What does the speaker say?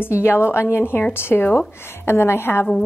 Yellow onion here too. And then I have